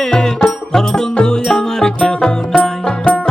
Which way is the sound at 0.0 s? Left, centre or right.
Centre.